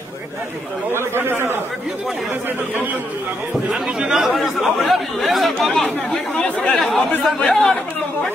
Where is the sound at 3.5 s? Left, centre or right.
Centre.